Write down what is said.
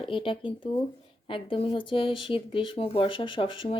এটা কিন্তু একদমই হচ্ছে শীত, গ্রীষ্ম, বর্ষা সবসময়।